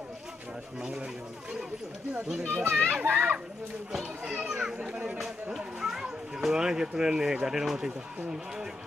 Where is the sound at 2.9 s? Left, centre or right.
Right.